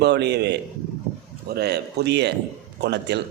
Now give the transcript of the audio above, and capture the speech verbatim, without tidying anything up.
தீபாவளியவே ஒரு புதிய கோணத்தில்.